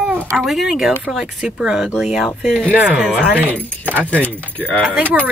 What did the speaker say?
Are we gonna go for like super ugly outfits? No, I think we're